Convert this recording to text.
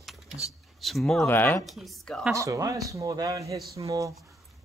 There's some more there. Thank you, Scott. That's all right. There's some more there, and here's some more.